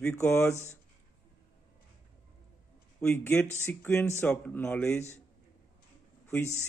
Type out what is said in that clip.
Because we get sequence of knowledge which